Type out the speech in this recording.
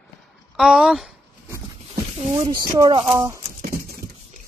A. Hvor står det A?